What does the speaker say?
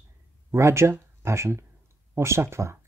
Raja, passion, or Sattva,